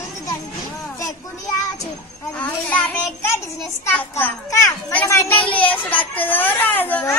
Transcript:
దానికి తెక్కుని కావచ్చు. అది బిల్డప్ ఎక్క, బిజినెస్ తక్కువ. మనం అన్నీ చేసుడు వస్తుందో రాదో.